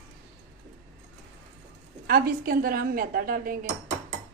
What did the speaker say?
अब इसके अंदर हम मैदा डालेंगे।